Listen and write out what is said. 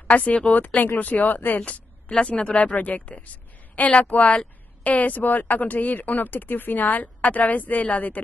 Ha sigut la inclusió de l'assignatura de projectes, en la qual es vol aconseguir un objectiu final a través de la determinació.